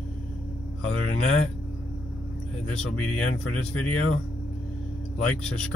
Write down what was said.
Other than that, this will be the end for this video. Like, subscribe.